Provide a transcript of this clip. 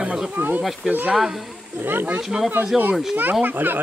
Mais off-road, mais pesada. A gente não vai fazer hoje, tá bom? Olha.